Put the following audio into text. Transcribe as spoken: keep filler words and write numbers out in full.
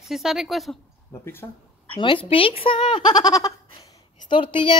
Sí está rico eso. ¿La pizza? No es pizza. Es tortilla.